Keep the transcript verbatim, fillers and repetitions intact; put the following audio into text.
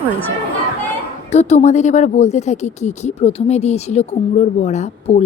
হয়ে যাবে। তো তোমাদের এবার বলতে থাকি কী কী। প্রথমে দিয়েছিল কুমড়োর বড়া, পোলাও।